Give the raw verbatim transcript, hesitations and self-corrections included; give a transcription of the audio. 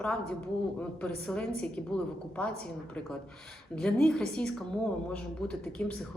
Справді був от переселенці, які були в окупації, наприклад, для них російська мова може бути таким.